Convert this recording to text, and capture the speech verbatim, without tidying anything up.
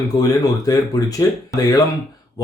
கோயிலேன்னு ஒரு தேர் பிடிச்சு அந்த இளம்.